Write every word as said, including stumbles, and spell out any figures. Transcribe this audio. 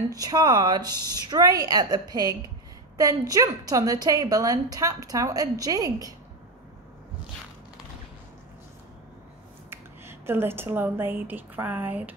Charged straight at the pig, then jumped on the table and tapped out a jig. The little old lady cried.